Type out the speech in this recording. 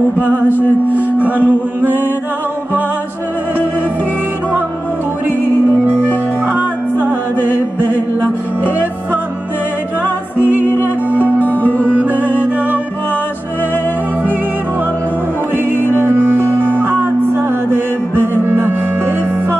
Pace, che non mi dà pace fino a morire. Alzate bella e fammi trasire, non mi dà pace fino a morire. Alzate bella e fammi.